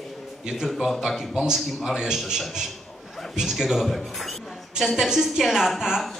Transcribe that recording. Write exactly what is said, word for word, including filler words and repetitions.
Nie tylko takim wąskim, ale jeszcze szerszym. Wszystkiego dobrego. Przez te wszystkie lata.